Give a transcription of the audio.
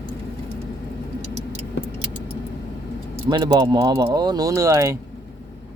ไม่ได้บอกหมอบอกโอ้หนูเหนื่อย